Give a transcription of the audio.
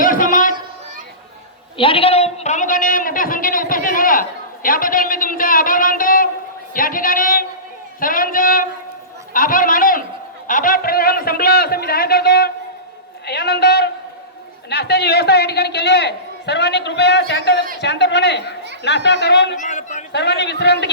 समाज या ठिकाणी प्रामुख्याने मोठ्या संख्येने उपस्थित झाला, याबद्दल मी तुमचा आभार मानतो. या ठिकाणी सर्वांचा आभार मानून आभार प्रदर्शन संपलं असं मी जाहीर करतो. यानंतर नाश्त्याची व्यवस्था या ठिकाणी केली आहे. सर्वांनी कृपया शांतपणे नाश्ता करून सर्वांनी विश्रांती.